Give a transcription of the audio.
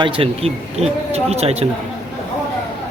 চাইছেন কি কি কি চাইছেন আপনি?